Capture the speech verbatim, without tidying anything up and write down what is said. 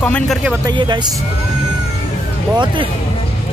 Comment करके बताइए guys. बहुत ही।